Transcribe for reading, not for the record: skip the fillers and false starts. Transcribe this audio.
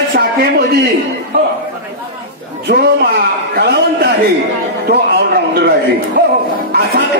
शाखेमध्ये जो कलावंत आहे तो ऑलराऊंडर आहे. असा.